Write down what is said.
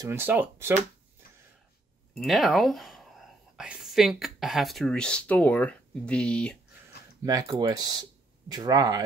To install it. So now I think I have to restore the macOS drive.